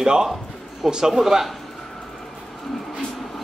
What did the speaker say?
Đó, cuộc sống của các bạn.